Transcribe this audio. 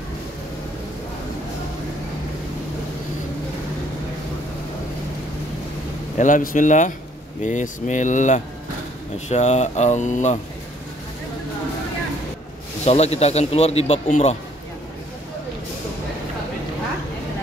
Yalah, bismillah. Bismillah. Masya Allah. InsyaAllah kita akan keluar di bab umrah.